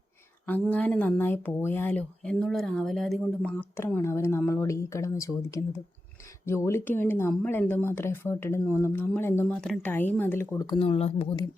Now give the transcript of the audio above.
അങ്ങാനും നന്നായി പോയാലോ എന്നുള്ളൊരു ആവലാതി കൊണ്ട് മാത്രമാണ് അവർ നമ്മളോട് ഈ കിടന്ന് ചോദിക്കുന്നത്. ജോലിക്ക് വേണ്ടി നമ്മൾ എന്തുമാത്രം എഫേർട്ട് ഇടുന്നുവെന്നും നമ്മൾ എന്തുമാത്രം ടൈം അതിൽ കൊടുക്കുന്നുള്ള ബോധ്യം.